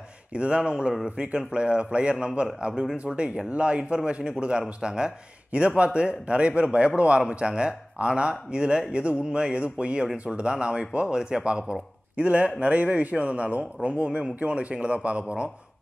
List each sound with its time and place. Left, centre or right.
0.3 s speech: right
3.2 s speech: right
12.2 s speech: right